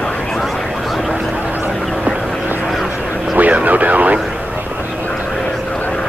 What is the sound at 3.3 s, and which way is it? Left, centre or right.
Vehicle, right.